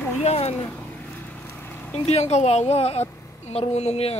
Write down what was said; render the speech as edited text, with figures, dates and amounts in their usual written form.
Yan. Hindi ang kawawa at marunong yan.